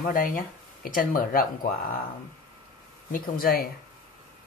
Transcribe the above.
Vào đây nhé, cái chân mở rộng của mic không dây.